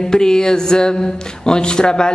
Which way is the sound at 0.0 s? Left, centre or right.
Centre.